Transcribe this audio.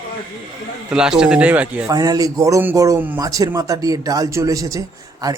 তো লাস্টে এটাই বাকি আছে। ফাইনালি গরম গরম মাছের মাথা দিয়ে ডাল চলে এসেছে। আর